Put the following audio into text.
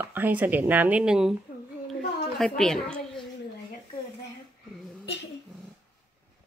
ให้เสด็จน้ำนิดนึง ค่อยเปลี่ยน มันยังเหลือเยอะเกินแล้ว